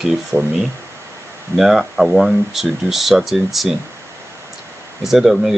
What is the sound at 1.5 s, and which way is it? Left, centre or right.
Speech, centre.